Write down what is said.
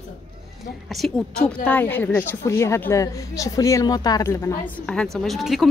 عرفتي والثوب طايح البنات. شوفوا لي الموطارد البنات، ها أنتم جبت لكم.